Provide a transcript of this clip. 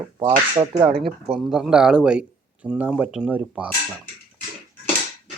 പാത്രത്തിലാണെങ്കിൽ 12 ആൾ തിന്നാൻ പറ്റുന്ന ഒരു പാത്രമാണ്.